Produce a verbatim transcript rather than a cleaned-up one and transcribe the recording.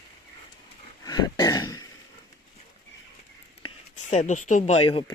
Все, до стовба його.